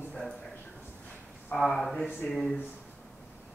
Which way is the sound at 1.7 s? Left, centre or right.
Centre.